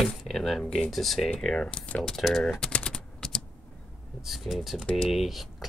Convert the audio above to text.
And I'm going to say here filter, it's going to be